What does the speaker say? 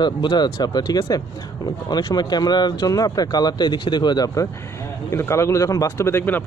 বোঝা যাচ্ছে আপনার, ঠিক আছে। অনেক সময় ক্যামেরার জন্য আপনার কালারটা এদিক সেদিক হয়ে যায় আপনার, কিন্তু কালারগুলো যখন বাস্তবে দেখবেন।